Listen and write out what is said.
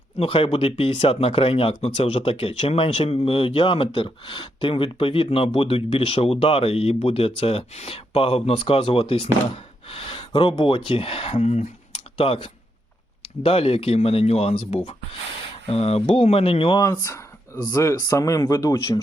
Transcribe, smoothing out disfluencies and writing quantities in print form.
Ну, хай буде 50 на крайняк, ну це вже таке. Чим менше діаметр, тим відповідно будуть більше удари і буде це пагубно сказуватись на роботі. Так. Далі який в мене нюанс був? Був у мене нюанс з самим ведучим.